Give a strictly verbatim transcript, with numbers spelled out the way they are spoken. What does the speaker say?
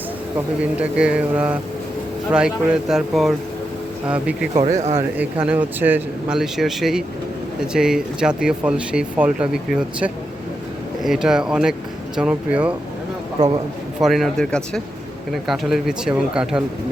Coffee বিনটাকে ওরা fry করে তারপর আহ, বিক্রি করে। আর এখানে হচ্ছে মালয়েশিয়ার সেই যে জাতীয় ফল, সেই ফলটা বিক্রি হচ্ছে। এটা অনেক জনপ্রিয় ফরেনারদের কাছে। এখানে কাঁঠালের বিচি এবং কাঁঠাল।